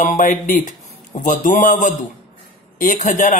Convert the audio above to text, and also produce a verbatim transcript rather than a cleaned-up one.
લંબાઈ દીઠ વધુમાં વધુ એક હજાર.